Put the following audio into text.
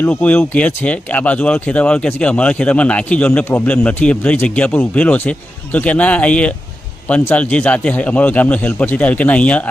લોકો એવું કહે છે કે આ બાજુવાળો ખેતરવાળો કહે છે કે અમારા ખેતરમાં નાખી જો, અમને પ્રોબ્લેમ નથી, એ બધી જગ્યા પર ઊભેલો છે. તો કે ના, એ પંચાલ જે જાતે અમારો ગામનો હેલ્પર છે ત્યારે કે ના, અહીંયા.